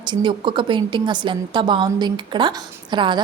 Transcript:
నచ్చింది. ఒక్కొక్క పెయింటింగ్ అసలు ఎంత బాగుంది. ఇంక ఇక్కడ రాధా.